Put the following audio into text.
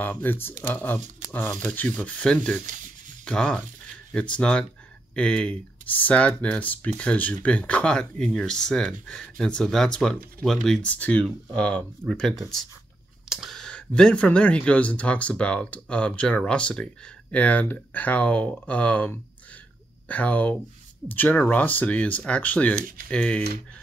It's that you've offended God. It's not a sadness because you've been caught in your sin. And so that's what leads to repentance. Then from there, he goes and talks about generosity and how generosity is actually a